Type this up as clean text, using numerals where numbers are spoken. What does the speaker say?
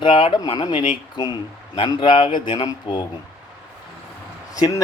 அன்றாட மனமினிக்கும் நன்றாக தினம் போகும். சின்ன.